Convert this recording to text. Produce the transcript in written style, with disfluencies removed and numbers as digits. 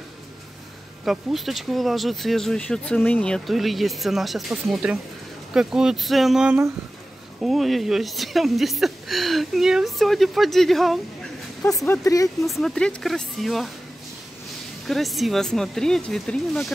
Капусточку вылаживают свежую, еще цены нету. Или есть цена? Сейчас посмотрим, какую цену она. Ой-ой-ой, 70. Не, все не по деньгам. Посмотреть, ну смотреть красиво. Красиво смотреть, витрина.